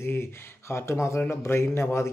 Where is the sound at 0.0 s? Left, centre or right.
Left.